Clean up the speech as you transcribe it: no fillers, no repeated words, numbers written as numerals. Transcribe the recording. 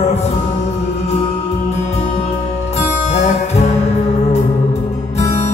That girl.